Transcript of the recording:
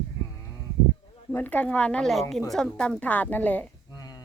อืม เหมือนกลางวันนั่นแหละ กินส้มตำถาดนั่นแหละ อืม